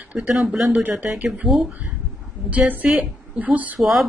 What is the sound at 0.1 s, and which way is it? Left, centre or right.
Speech, centre.